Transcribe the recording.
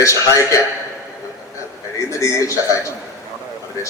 സഹായിക്കാൻ ഞങ്ങൾക്കൊക്കെ കഴിയുന്ന രീതിയിൽ സഹായിച്ചു അവരെ.